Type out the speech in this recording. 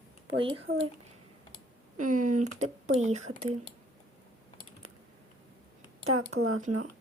Поїхали. Куди б поїхати? Так, ладно.